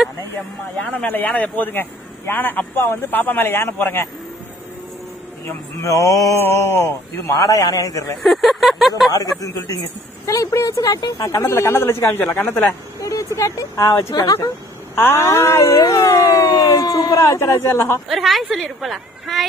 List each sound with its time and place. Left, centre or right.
1.0 s a man's voice: left
5.8 s speech: left
6.4 s speech: left
7.3 s a man's voice: left
8.2 s a sound: centre
9.1 s a man's voice: left
13.0 s speech: left
14.1 s a man's voice: left
15.0 s speech: left
18.0 s a woman's voice: centre